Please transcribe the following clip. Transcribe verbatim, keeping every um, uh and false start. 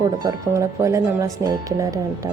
കൂടപ്പിറപ്പുകളെ പോലെ നമ്മളെ സ്നേഹിക്കുന്നവരാണ് കേട്ടോ.